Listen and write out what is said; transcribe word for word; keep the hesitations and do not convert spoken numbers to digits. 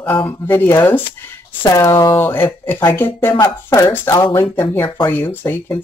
um, videos. So if, if I get them up first, I'll link them here for you so you can